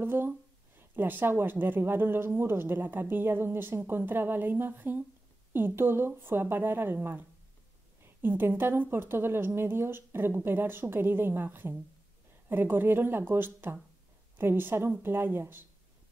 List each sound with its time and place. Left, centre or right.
0.0 s speech: right